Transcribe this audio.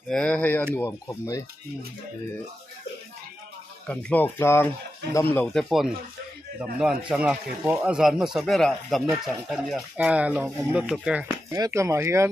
E hei a nuam khawp mai, kan hlawk tlang damlo te pawn damna an chang a, keipawh a zan hmasa berah damna chang ka nia. A lawmawm lutuk e, hetlamah hian.